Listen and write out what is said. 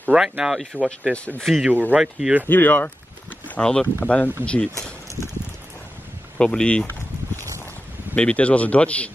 Right now, if you watch this video right here, here we are, another abandoned Jeep. Probably, maybe this was a Dodge.